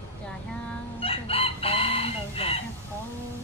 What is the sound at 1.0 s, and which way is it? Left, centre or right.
Chicken, centre.